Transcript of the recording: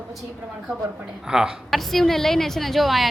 પછી એ પ્રમાણે ખબર પડે. હા. પાર્સિવને લઈને છે ને, જો અહીંયા.